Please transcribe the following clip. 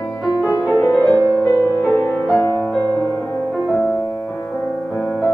(no speech)